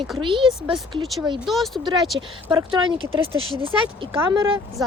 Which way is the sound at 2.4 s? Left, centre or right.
Centre.